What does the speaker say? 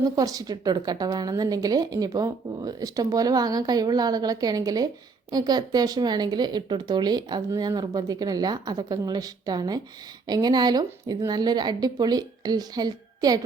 ഒന്ന് കുറച്ചിട്ട് ഇട്ട് കൊടുക്കാം കേട്ടോ വേണമെന്നുണ്ടെങ്കിൽ. ഇനിയിപ്പോൾ ഇഷ്ടംപോലെ വാങ്ങാൻ കഴിവുള്ള ആളുകളൊക്കെ ആണെങ്കിൽ നിങ്ങൾക്ക് അത്യാവശ്യം വേണമെങ്കിൽ ഇട്ടുകൊടുത്തോളി, അതൊന്നും ഞാൻ നിർബന്ധിക്കണില്ല, അതൊക്കെ നിങ്ങളെ ഇഷ്ടമാണ്. എങ്ങനെയായാലും ഇത് നല്ലൊരു അടിപൊളി ഹെൽത്തി ആയിട്ടുള്ള.